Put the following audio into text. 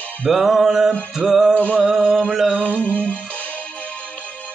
Born a poor love.